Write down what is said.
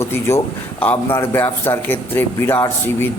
যোগ আপনার ব্যবসার ক্ষেত্রে বিরাট শ্রীবৃদ্ধি।